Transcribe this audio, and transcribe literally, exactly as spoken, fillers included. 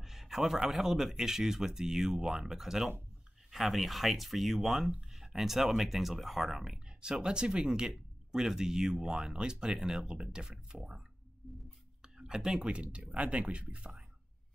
However, I would have a little bit of issues with the U one because I don't have any heights for U one, and so that would make things a little bit harder on me. So let's see if we can get rid of the U one, at least put it in a little bit different form. I think we can do it. I think we should be fine.